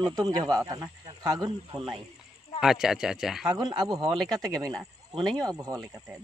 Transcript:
Nutum je hoba tana Phagun Punai. Acha, acha, acha. Phagun abu Ho leka tege mena, Punai abu Ho lekate.